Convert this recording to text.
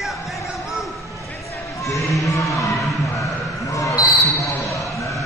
Jaden Leon, Empire. Noah Kubala,